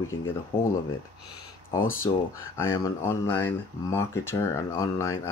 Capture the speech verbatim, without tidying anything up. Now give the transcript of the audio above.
We can get a hold of it. Also, I am an online marketer, an online.